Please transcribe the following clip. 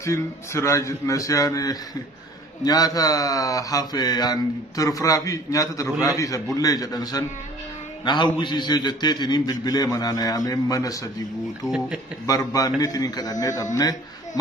Siraaj Nasiyaan nyaata hafe tirfiraafii, nyaata tirfiraafii isa bullee jedhan san na hawwisiisee jetteetiniin bilbilee manaa na yaamee mana sadi guutuu barbaanneetiniin kadhannee dhabne.